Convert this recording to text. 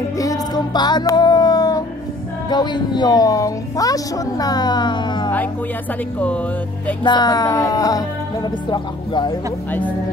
Tips kung paano gawin yung fashion na Ay, kuya sa likod. Thank you sa pagdaan. Na na-distract ako, guys. Ay.